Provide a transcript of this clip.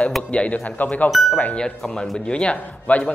Vực dậy được thành công hay không? Các bạn nhớ comment bên dưới nha. Và.